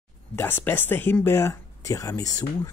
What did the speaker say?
Das beste Himbeer-Tiramisu.